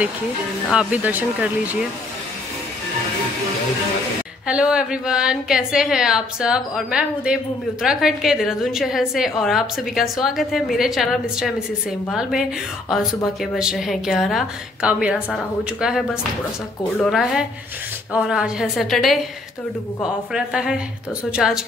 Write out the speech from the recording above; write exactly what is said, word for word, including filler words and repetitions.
देखिए, आप भी दर्शन कर लीजिए। हेलो एवरीवन, कैसे हैं आप सब। और मैं हूं देवभूमि उत्तराखंड के देहरादून शहर से और आप सभी का स्वागत है मेरे channel mister and Mrs Semwal में। और सुबह के बज रहे हैं ग्यारह। काम मेरा सारा हो चुका है, बस थोड़ा सा कोल्ड हो रहा है। और आज है सैटरडे, तो डुगू का ऑफ रहता है, तो सोचा आज।